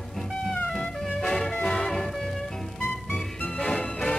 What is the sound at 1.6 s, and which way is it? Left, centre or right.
Music, centre.